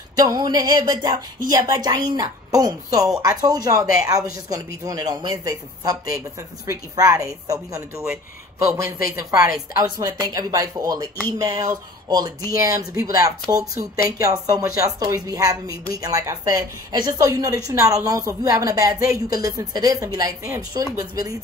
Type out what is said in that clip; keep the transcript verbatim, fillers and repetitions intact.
Don't ever doubt your vagina. Boom. So I told y'all that I was just gonna be doing it on Wednesday since it's hump day, but since it's Freaky Friday, so we're gonna do it for Wednesdays and Fridays. I just wanna thank everybody for all the emails, all the D Ms, the people that I've talked to. Thank y'all so much. Y'all stories be having me weak. And like I said, it's just so you know that you're not alone. So if you're having a bad day, you can listen to this and be like, damn, shorty was really